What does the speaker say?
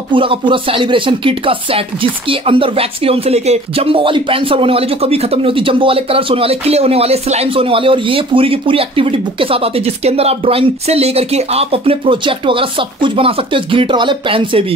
पूरा का पूरा सेलिब्रेशन किट का सेट, जिसके अंदर वैक्स क्रेयॉन से लेके जंबो वाली पेंसिल होने वाली जो कभी खत्म नहीं होती, जंबो वाले कलर्स होने वाले, क्ले होने वाले, स्लाइम्स होने वाले, और ये पूरी की पूरी एक्टिविटी बुक के साथ आती है, जिसके अंदर आप ड्राइंग से लेकर के आप अपने प्रोजेक्ट वगैरह सब कुछ बना सकते हो इस ग्लिटर वाले पेन से भी।